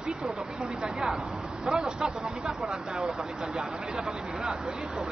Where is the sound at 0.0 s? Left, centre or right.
Centre.